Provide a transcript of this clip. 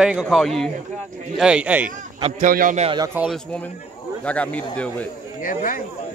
They ain't gonna call you. Hey, I'm telling y'all now, y'all call this woman, y'all got me to deal with. Yeah, right.